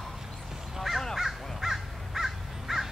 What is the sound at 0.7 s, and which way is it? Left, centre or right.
Crow, centre.